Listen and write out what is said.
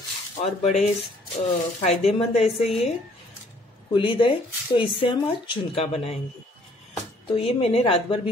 और बड़े फ़ायदेमंद ऐसे ये कुलीद है। तो इससे हम आज झुणका बनाएंगे। तो ये मैंने रात भर।